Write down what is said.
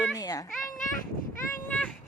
Dunia.